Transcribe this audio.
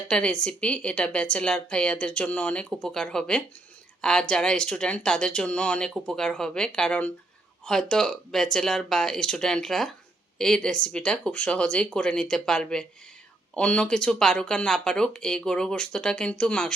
একটা রেসিপি, এটা ব্যাচেলার ভাইয়াদের জন্য অনেক উপকার হবে, আর যারা স্টুডেন্ট তাদের জন্য অনেক উপকার হবে, কারণ হয়তো ব্যাচেলার বা স্টুডেন্টরা এই রেসিপিটা খুব সহজেই করে নিতে পারবে। অন্য কিছু পারুক আর না পারুক, এই গরু গোশতটা কিন্তু মাংস।